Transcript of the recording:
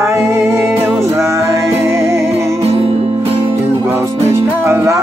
Sein. Du brauchst nicht allein.